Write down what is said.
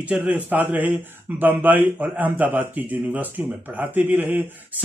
Teacher रहे, उस्ताद रहे, बम्बई और अहमदाबाद की यूनिवर्सिटियों में पढ़ाते भी रहे।